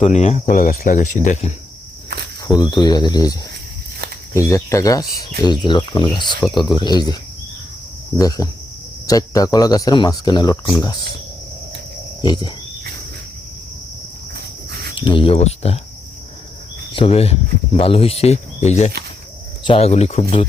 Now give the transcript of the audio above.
নিয়ে কলা গাছ লাগাইছি, দেখেন ফুল তুলে দিলে। এই যে একটা গাছ, এই যে লটকন গাছ কত দূর, এই যে দেখেন চারটা কলা গাছের মাঝখানে লটকন গাছ, এই যে এই অবস্থা। তবে ভালো হয়েছে, এই যে চারাগুলি খুব দ্রুত।